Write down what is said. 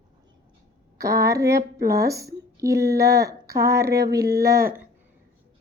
ಕಾರ್ಯ ಪ್ಲಸ್ ಇಲ್ಲ, ಕಾರ್ಯವಿಲ್ಲ.